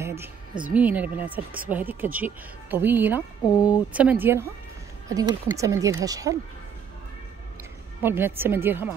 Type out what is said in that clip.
هذه زوينة البنات، هاد الكسوة هذه كتجي طويلة والثمن ديالها غادي نقول لكم الثمن ديالها شحال. والبنات الثمن ديالها ما.